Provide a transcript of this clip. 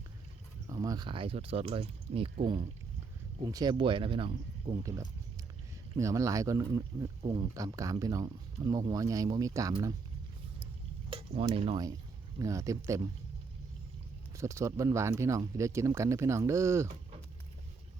เอามาขายสดๆเลย นี่กุ้ง กุ้งแชบ๊วยนะพี่น้อง กุ้งที่แบบ เนื้อมันหลายกว่ากุ้งก้ามกรามพี่น้อง มันบ่หัวใหญ่ บ่มีกล้ามนำ หัวน้อยๆ เนื้อเต็มๆ สดๆ หวานๆ พี่น้อง เดี๋ยวกินนำกันเด้อพี่น้องเด้อ